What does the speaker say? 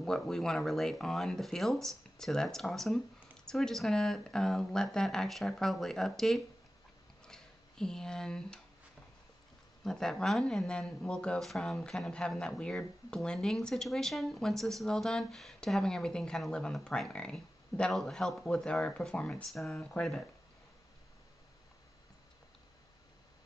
What we want to relate on the fields. So that's awesome. So we're just going to let that AxeTrak probably update and let that run, and then we'll go from kind of having that weird blending situation once this is all done to having everything kind of live on the primary. That'll help with our performance quite a bit.